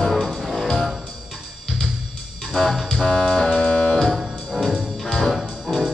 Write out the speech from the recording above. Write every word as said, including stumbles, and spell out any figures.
(no speech)